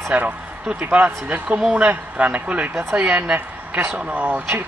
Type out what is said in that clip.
Tutti i palazzi del comune, tranne quello di Piazza Yenne, che sono circa